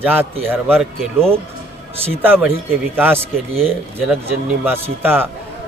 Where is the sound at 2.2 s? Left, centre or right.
Centre.